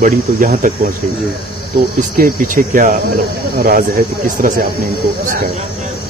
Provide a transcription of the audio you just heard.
बढ़ी तो यहाँ तक पहुँच गई, तो इसके पीछे क्या मतलब राज है कि किस तरह से आपने इनको सिखाया?